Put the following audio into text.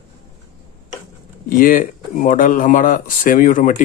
ये मॉडल हमारा semi automatic.